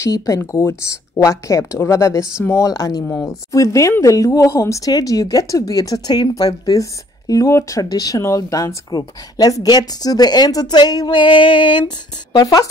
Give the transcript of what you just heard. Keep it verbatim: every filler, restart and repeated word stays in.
Sheep and goats were kept, or rather the small animals. Within the Luo homestead, you get to be entertained by this Luo traditional dance group. Let's get to the entertainment. But first